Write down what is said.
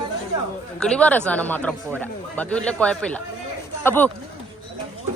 കിളിപാറ സാധനം മാത്രം പോരാ, ബാക്കി വലിയ കുഴപ്പമില്ല. അപ്പോ.